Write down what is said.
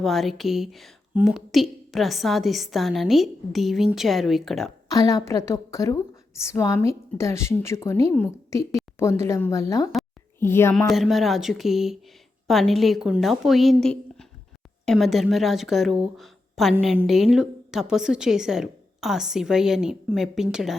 వారికి ముక్తి ప్రసాదిస్తానని దీవించారు ఇక్కడ. అలా ప్రతి ఒక్కరూ స్వామి దర్శించుకొని ముక్తి పొందడం వల్ల యమ ధర్మరాజుకి పని లేకుండా పోయింది. యమధర్మరాజు గారు 12 ఏళ్ళు తపస్సు చేశారు ఆ శివయ్యని మెప్పించడానికి.